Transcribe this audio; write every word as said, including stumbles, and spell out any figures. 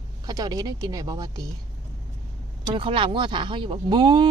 เขาเจ้าได้เฮ็ดให้กินได้บ่ว่าตี มันเป็นเขาลามง้อถาเขาอยู่บ่บู.